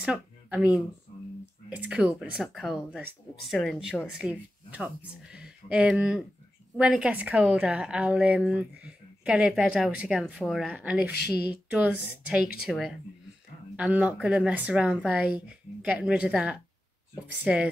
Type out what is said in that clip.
It's not, I mean, it's cool, but it's not cold. I'm still in short sleeve tops. When it gets colder, I'll get her bed out again for her, and if she does take to it, I'm not going to mess around by getting rid of that upstairs.